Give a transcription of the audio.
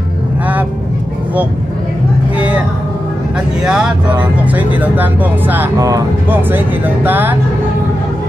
A vawk hi a ni a, chuanin vawk sei tih loh tan bawngsa, bawngsa tih loh tan.